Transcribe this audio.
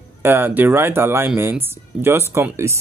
The right alignment, just come.